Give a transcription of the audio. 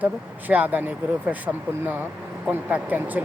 হবে। সে আদানি গ্রুপের সম্পূর্ণ কন্ট্রাক্ট ক্যান্সেল।